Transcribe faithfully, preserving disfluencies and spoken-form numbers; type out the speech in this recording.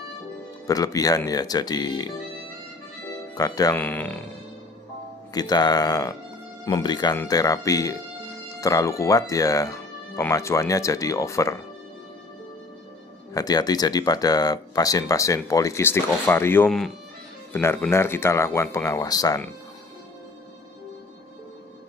Berlebihan ya, jadi kadang kita memberikan terapi terlalu kuat ya, pemacuannya jadi over. Hati-hati, jadi pada pasien-pasien polikistik ovarium benar-benar kita lakukan pengawasan.